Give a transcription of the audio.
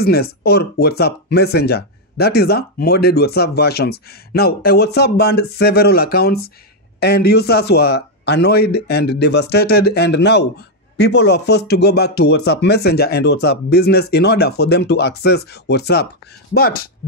Business or WhatsApp Messenger. That is a modded WhatsApp versions. Now, a WhatsApp banned several accounts and users were annoyed and devastated, and now people were forced to go back to WhatsApp Messenger and WhatsApp Business in order for them to access WhatsApp. But